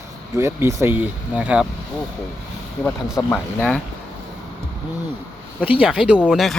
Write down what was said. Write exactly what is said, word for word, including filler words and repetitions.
ยู เอส บี-C นะครับ โอ้โหนี่ว่าทันสมัยนะ นี่แล้วที่อยากให้ดูนะ